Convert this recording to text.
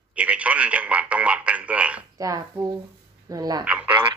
เอกชนจักบาทสองบาทกันตัว จ้าปู่ นั่นล่ะ ตามกำลัง